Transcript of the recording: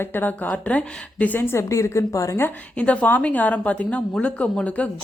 செலக்டடாக காட்டுறேன். டிசைன்ஸ் எப்படி இருக்குன்னு பாருங்கள். இந்த ஃபார்மிங் ஆரம் பார்த்தீங்கன்னா முழுக்க முழுக்க.